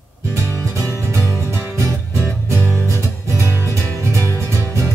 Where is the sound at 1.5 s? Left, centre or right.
Right.